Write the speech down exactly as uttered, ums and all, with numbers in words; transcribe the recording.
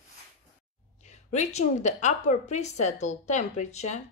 Reaching the upper pre-settled temperature.